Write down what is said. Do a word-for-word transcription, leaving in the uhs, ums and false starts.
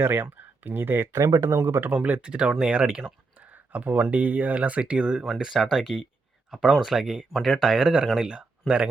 അറിയാം. പിന്നെ ഇത് എത്രയും പെട്ടെന്ന് നമുക്ക് പെട്രോൾ പമ്പിൽ എത്തിച്ചിട്ട് അവിടെ നിന്ന് എയർ അടിക്കണം. അപ്പോൾ വണ്ടി എല്ലാം സെറ്റ് ചെയ്ത് വണ്ടി സ്റ്റാർട്ടാക്കി. അപ്പോഴാണ് മനസ്സിലാക്കി വണ്ടിയുടെ ടയർ കറങ്ങണില്ല. നിരങ്ങ.